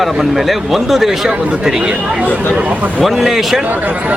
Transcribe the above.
ಬಂದ ಮೇಲೆ ಒಂದು ದೇಶ ಒಂದು ತೆರಿಗೆ, ಒನ್ ನೇಷನ್.